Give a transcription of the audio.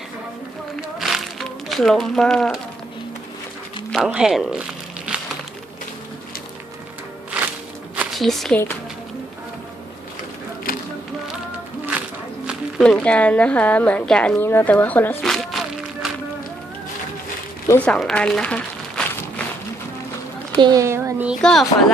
สโลมมาก บางแผ่น ชีสเค้ก เหมือนกันนะคะ เหมือนกับอันนี้เนาะแต่ว่าคนละสี มีสองอันนะคะ โอเค วันนี้ก็ขอลา